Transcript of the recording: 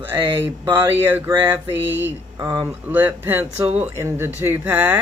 A Bodyography lip pencil in the 2-pack.